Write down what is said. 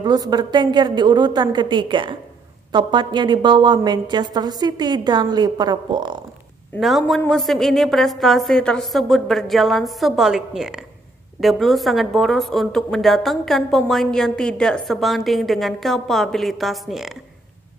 Blues bertengger di urutan ketiga, tepatnya di bawah Manchester City dan Liverpool. Namun musim ini prestasi tersebut berjalan sebaliknya. The Blues sangat boros untuk mendatangkan pemain yang tidak sebanding dengan kapabilitasnya.